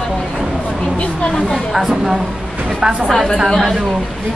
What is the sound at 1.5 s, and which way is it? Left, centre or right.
Speech, centre.